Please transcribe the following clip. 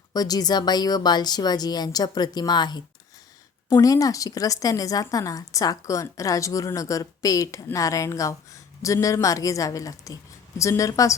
व जिजाबाई व बालशिवाजी यांच्या प्रतिमा आहेत. पुणे नाशिक रस्त्याने जाताना चाकण, राजगुरुनगर, पेठ, नारायणगाव, जुन्नर मार्गे जावे लागते. जुन्नरपासून.